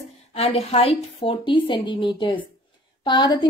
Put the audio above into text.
And height 40 centimetres. പാദത്തിന്റെ